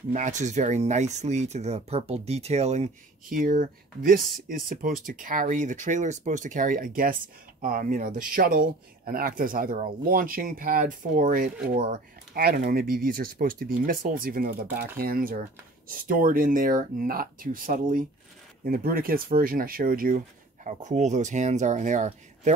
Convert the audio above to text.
Matches very nicely to the purple detailing here. This is supposed to carry, the trailer is supposed to carry, I guess, you know, the shuttle and act as either a launching pad for it, or I don't know, maybe these are supposed to be missiles, even though the back hands are stored in there not too subtly. In the Bruticus version, I showed you how cool those hands are, and they're